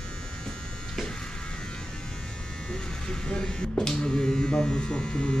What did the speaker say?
저녁에 일반부 수업 들으러.